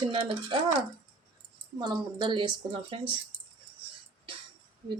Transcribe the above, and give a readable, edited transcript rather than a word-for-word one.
చిన్నగా మనం ముద్దలు చేసుకుందాం ఫ్రెండ్స్.